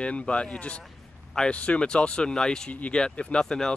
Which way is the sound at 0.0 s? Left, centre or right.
Centre.